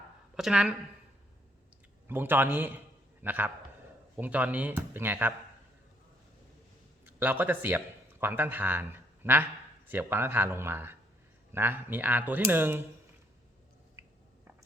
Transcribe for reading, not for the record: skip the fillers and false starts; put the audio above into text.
เพราะฉะนั้น วงจรนี้นะครับ วงจรนี้เป็นไงครับ เราก็จะเสียบความต้านทานนะ เสียบความต้านทานลงมานะ มี R ตัวที่ 1